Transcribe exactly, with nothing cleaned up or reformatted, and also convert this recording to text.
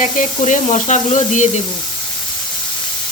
এক এক করে মশলাগুলো দিয়ে দেব।